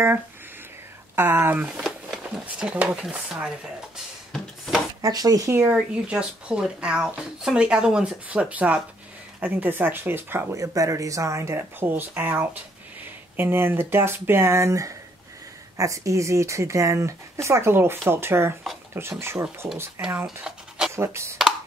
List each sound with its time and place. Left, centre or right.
1.1 s speech: right
1.8 s a sound: centre
2.4 s speech: centre
4.3 s a sound: centre
5.0 s speech: right
5.7 s speech: centre
10.5 s speech: right
20.2 s pant: centre
20.9 s speech: right